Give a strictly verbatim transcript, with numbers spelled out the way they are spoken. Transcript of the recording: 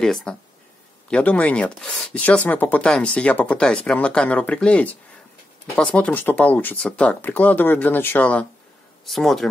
Интересно? Я думаю, нет. И сейчас мы попытаемся, я попытаюсь прямо на камеру приклеить. Посмотрим, что получится. Так, прикладываю для начала. Смотрим.